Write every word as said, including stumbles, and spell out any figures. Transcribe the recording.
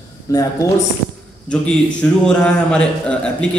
नया कोर्स जो कि शुरू हो रहा है हमारे एप्लीकेशन।